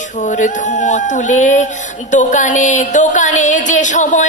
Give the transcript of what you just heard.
ধুঁয়ো তুলে দোকানে দোকানে যে সময়।